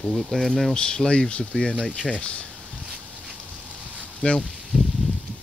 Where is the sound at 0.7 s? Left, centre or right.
Left.